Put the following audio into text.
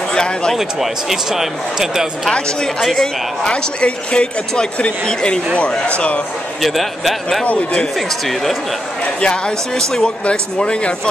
Yeah, I had like only twice. Each time, 10,000 calories. Actually, I actually ate cake until I couldn't eat anymore. So yeah, that probably do things to you, doesn't it? Yeah, I seriously woke up the next morning and I felt